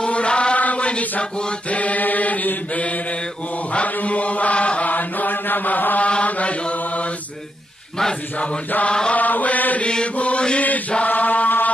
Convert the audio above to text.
Urangwe n'ishyaka utera imbere, uhamye umubano n'amahanga yose, maze ijambo ryawe riguhe ijambo.